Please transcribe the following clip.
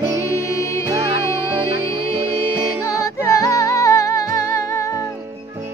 Ingot.